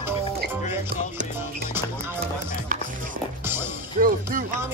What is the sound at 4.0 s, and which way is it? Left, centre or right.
Music, right.